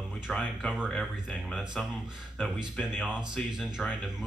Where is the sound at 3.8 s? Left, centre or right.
Centre.